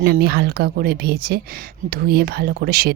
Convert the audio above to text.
আমি হালকা করে ভেজে ধুয়ে ভালো করে সেদ্ধ।